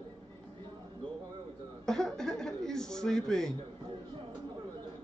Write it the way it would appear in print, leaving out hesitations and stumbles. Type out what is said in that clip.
He's sleeping.